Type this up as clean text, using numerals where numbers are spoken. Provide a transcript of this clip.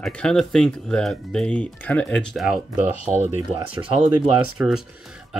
I kind of think that they kind of edged out the Holiday Blasters. Holiday Blasters,